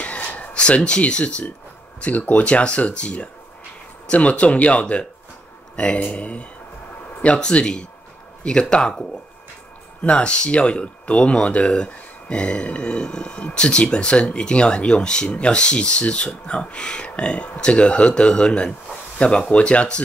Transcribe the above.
神器是指这个国家社稷了，这么重要的，要治理一个大国，那需要有多么的，自己本身一定要很用心，要细思忖啊，这个何德何能，要把国家治。